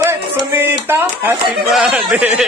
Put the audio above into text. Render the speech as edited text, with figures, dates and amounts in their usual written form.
Sunita happy birthday.